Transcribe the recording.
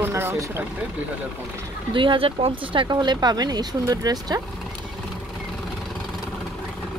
ওনার অংশটা 2050 টাকা হলে পাবেন এই সুন্দর ড্রেসটা।